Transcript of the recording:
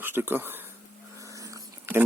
Штика.